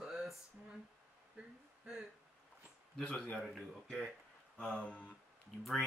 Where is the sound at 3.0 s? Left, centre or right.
Centre.